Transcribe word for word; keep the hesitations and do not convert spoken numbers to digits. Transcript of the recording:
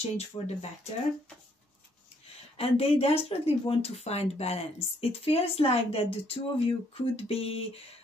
Change for the better. And they desperately want to find balance. It feels like that the two of you could be